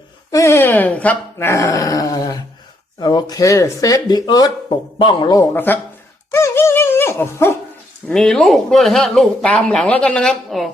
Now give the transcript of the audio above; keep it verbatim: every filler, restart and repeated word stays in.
เอ้ครับนะ โอเค Save the Earth ปกป้องโลกนะครับ โอ้โหมีลูกด้วยฮะ ลูกตามหลังแล้วกันนะครับ